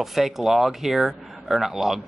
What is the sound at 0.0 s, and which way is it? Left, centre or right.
Speech, centre.